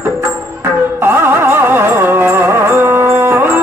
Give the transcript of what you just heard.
ಆ.